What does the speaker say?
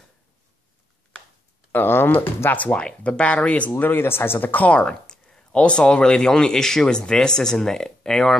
That's why. The battery is literally the size of the car. Also, really, the only issue is this is in the A-arm.